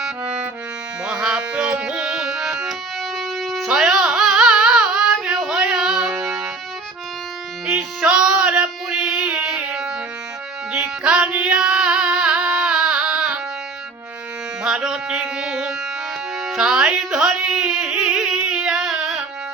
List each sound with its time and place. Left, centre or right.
0.0 s music: centre
6.1 s music: right
7.8 s a sound: centre
10.7 s music: centre
14.6 s music: centre
16.4 s carnatic music: centre
18.3 s a sound: centre
18.9 s music: centre